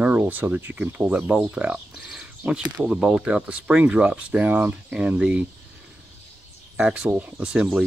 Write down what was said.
Knurl so that you can pull that bolt out. Once you pull the bolt out, the spring drops down and the axle assembly